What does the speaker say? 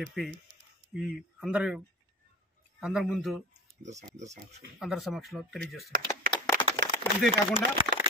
చెప్పి ఈ అందరి ముందు అందరి సమక్షంలో తెలియజేస్తున్నాం. అంతేకాకుండా.